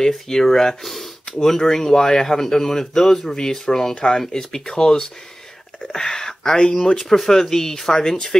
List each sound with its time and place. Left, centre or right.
0.0 s speech: centre